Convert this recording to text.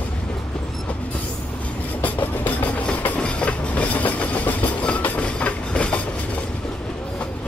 (no speech)